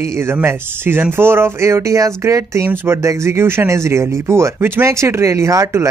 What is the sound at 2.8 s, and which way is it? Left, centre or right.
Speech, right.